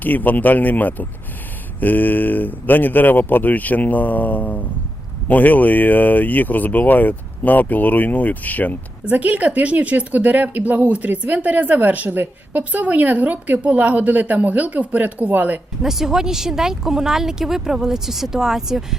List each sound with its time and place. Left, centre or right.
0.0 s speech: left
9.0 s speech: right
15.8 s speech: centre